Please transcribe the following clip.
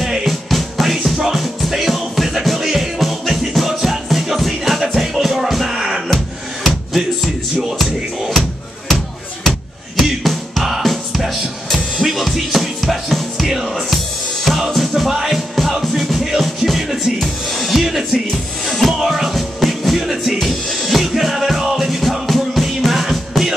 Are you strong, stable, physically able? This is your chance, take your seat at the table. You're a man. This is your table. You are special. We will teach you special skills. How to survive, how to kill, community, unity, moral impunity. You can have it all if you come through me, man. Be the